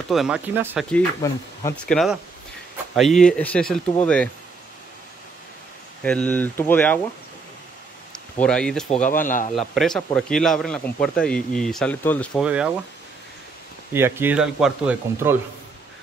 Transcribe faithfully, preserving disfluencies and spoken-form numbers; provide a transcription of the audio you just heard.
De máquinas. Aquí, bueno, antes que nada, ahí ese es el tubo de el tubo de agua. Por ahí desfogaban la, la presa, por aquí la abren la compuerta y, y sale todo el desfogue de agua. Y aquí era el cuarto de control.